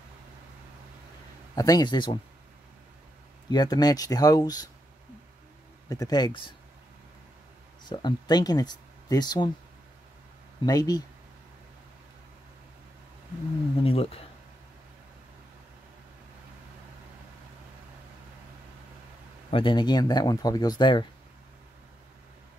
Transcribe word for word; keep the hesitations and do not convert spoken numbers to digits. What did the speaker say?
I think it's this one. You have to match the holes with the pegs. So I'm thinking it's this one. Maybe. Let me look. Or then again, that one probably goes there.